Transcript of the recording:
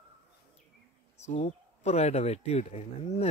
സൂപ്പറായിട്ടാണ് വെട്ടി വിട്ടേക്കുന്നത്. എന്നാ.